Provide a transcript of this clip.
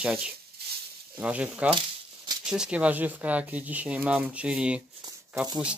Siać warzywka. Wszystkie warzywka, jakie dzisiaj mam, czyli kapusta.